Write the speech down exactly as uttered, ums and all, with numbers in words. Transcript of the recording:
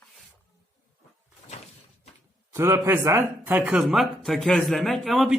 Trapezer, takılmak, tökezlemek ama bir